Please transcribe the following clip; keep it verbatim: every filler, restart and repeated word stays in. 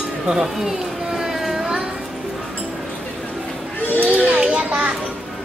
みんな嫌だ。